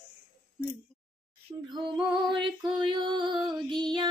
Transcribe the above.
ভ্রমর কয় গিয়া।